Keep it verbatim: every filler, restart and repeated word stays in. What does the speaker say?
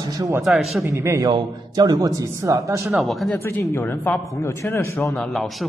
其实我在视频里面有交流过几次了，但是呢，我看见最近有人发朋友圈的时候呢，老是。